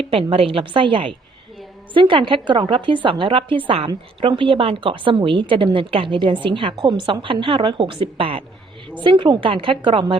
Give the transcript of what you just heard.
เป็นมะเร็งลำไส้ใหญ่ ซึ่งการคัดกรองรอบที่ 2 และรอบที่ 3 โรงพยาบาลเกาะสมุยจะดำเนินการในเดือนสิงหาคม 2568 ซึ่งโครงการคัดกรองมะ